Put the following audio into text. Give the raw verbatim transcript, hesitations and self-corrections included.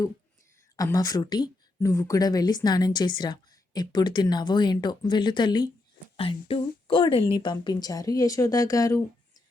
అమ్మ ఫ్రూటీ, నువ్వు కూడా వెళ్ళి స్నానం చేసిరా, ఎప్పుడు తిన్నావో ఏంటో, వెళ్ళు తల్లి అంటూ కోడల్ని పంపించారు యశోద గారు.